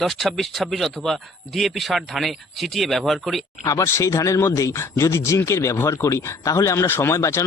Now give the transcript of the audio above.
10-26-26 অথবা ডিএপি সার ধানে ছিটিয়ে ব্যবহার করি, আবার সেই ধানের মধ্যেই যদি জিঙ্কের ব্যবহার করি, তাহলে আমরা সময় বাঁচানো।